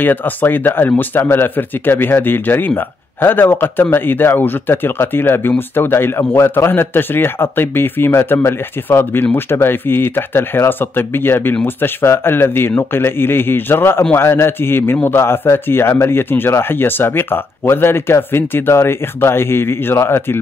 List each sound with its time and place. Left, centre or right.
0.0 s speech: left